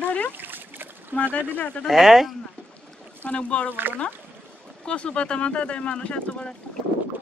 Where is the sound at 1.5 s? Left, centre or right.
Left.